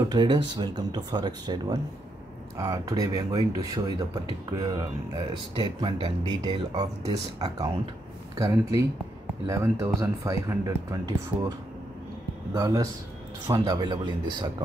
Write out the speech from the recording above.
Traders, welcome to Forex Tradeone. Today we are going to show you the particular statement and detail of this account. Currently $11,524 fund available in this account.